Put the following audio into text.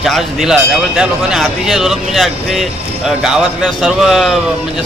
Charge दिला, त्यावेळी त्या लोकांनी अतिशय जोरात, म्हणजे अगदी गावातल्या सर्व म्हणजे.